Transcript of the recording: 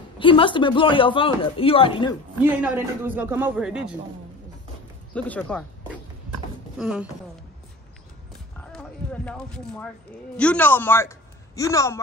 He must have been blowing your phone up. You already knew. You ain't know that nigga was gonna come over here, did you? Look at your car. Mm-hmm. I don't even know who Mark is. You know a Mark. You know a Mark.